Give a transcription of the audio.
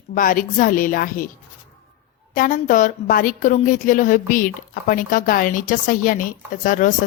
बारीक झालेलं आहे. त्यानंतर बारीक करून घेतलेलं हे बीट आपण एका गाळणीच्या साह्याने त्याचा रस.